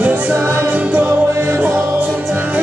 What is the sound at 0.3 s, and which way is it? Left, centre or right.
Music, right.